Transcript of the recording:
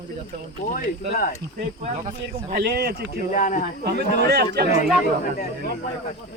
এরকম ভালো আছে, আমি ধরে আছি।